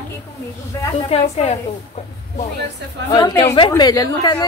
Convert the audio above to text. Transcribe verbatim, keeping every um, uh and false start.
Aqui comigo. Vê. Tu quer o quê, Arthur? Bom, olha, tem o vermelho, ele não quer nem.